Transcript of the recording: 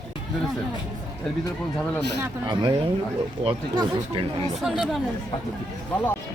পেরেছেন? এর ভিতরে কোনো ঝামেলা নাই। আমি অত টেনশন। আচ্ছা, ঠিক।